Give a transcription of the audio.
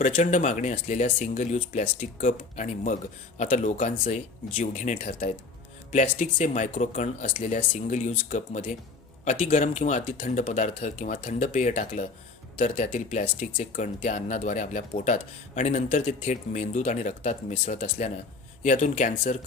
प्रचंड मागणी असलेल्या single use plastic cup आणि मग आता लोकांचे जीवघेणे ठरतायत. प्लॅस्टिकचे मायक्रोकण असलेल्या सिंगल यूज कपमध्ये अतिगरम किंवा अतिथंड पदार्थ किंवा थंड पेय टाकलं तर त्यातील प्लॅस्टिकचे कण त्या अन्नाद्वारे आपल्या पोटात आणि नंतर ते थेट मेंदूत आणि रक्तात मिसळत असल्यानं यातून कॅन्सर.